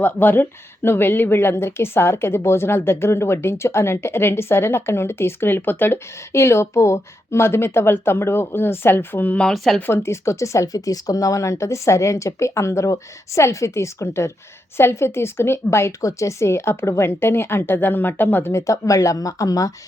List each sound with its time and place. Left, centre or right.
0.0 s speech: left
9.5 s speech: centre
9.8 s speech: left
16.0 s speech: left
18.5 s speech: left